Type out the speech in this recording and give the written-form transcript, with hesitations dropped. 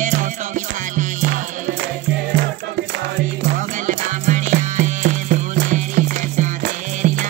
रोटों की थाली, भोग लगा मणि आए सुनहरी जटा तेरिया।